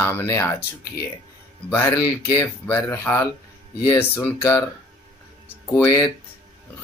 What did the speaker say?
सामने आ चुकी है। बहरहाल ये सुनकर कुवैत।